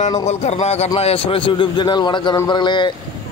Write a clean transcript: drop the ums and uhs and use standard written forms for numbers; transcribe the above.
நான் உங்கள் Karuna express YouTube channel. வணக்கம் நண்பர்களே.